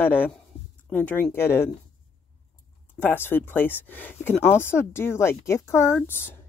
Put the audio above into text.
At a drink at a fast food place. You can also do like gift cards.